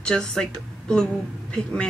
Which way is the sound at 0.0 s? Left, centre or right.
Centre.